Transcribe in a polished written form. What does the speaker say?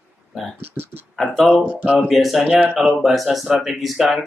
Nah, atau biasanya kalau bahasa strategi sekarang.